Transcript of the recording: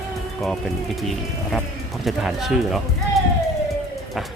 ก็เป็นพิธีรับพระราชทานชื่อเนาะ อ่ะ